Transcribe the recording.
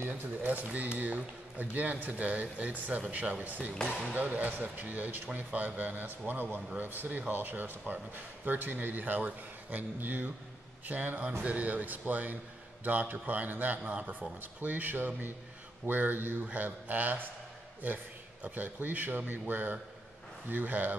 Into the SVU again today, 8/7, shall we see? We can go to SFGH, 25 Van Ness, 101 Grove, City Hall, Sheriff's Department, 1380 Howard, and you can on video explain Dr. Pine and that non-performance. Please show me where you have asked if, okay, please show me where you have